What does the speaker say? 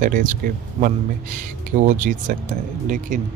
के मन में कि वो जीत सकता है, लेकिन।